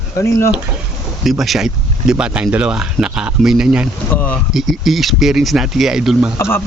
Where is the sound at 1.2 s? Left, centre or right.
Centre.